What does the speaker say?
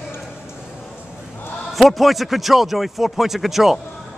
4 points of control, Joey. 4 points of control.